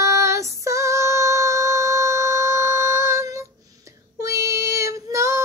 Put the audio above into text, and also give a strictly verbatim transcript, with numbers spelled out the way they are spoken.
Sun, we've no.